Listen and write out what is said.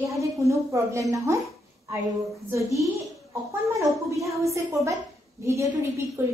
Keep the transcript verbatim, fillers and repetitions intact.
তেতিয়াহ'লে কোনো প্ৰব্লেম নহয়। আৰু যদি অকণমান অসুবিধা হৈছে ক'ৰবাত, ভিডিঅ'টো ৰিপিট কৰি।